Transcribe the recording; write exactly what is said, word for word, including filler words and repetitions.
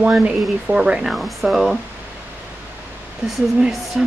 one eighty-four right now, so this is my stomach.